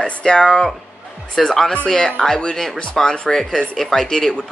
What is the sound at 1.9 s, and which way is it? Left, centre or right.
Speech, centre.